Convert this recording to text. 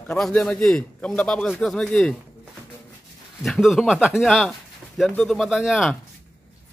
Keras dia, Meki. Kamu tidak apa-apa, kasih keras, Meki. Jangan tutup matanya. Jangan tutup matanya.